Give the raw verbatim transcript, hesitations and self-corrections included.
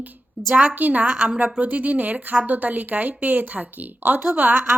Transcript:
যা কিনা আমরা প্রতিদিনের খাদ্য তালিকায় পেয়ে থাকি, অথবা।